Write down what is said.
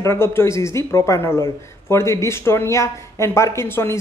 Drug of choice is the propranolol. For the dystonia and Parkinsonism.